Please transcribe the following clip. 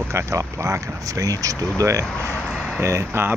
Colocar aquela placa na frente, tudo é.